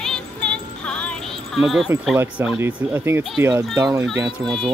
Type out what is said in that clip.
My girlfriend collects some of these. I think it's the Darling Dancer ones, the